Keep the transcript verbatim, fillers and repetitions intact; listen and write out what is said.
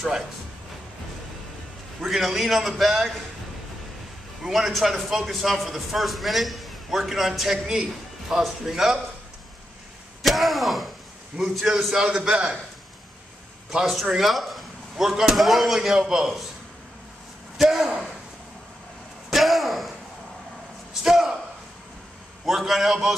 Strikes. We're gonna lean on the bag. We wanna try to focus on, for the first minute, working on technique. Posturing up, down, move to the other side of the bag. Posturing up, work on rolling elbows. Down, down, stop. Work on elbows.